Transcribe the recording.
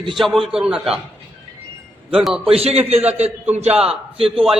दिशाभूल करू नका. जर पैसे घेतले जाते तुमच्या सेतूवाल्या.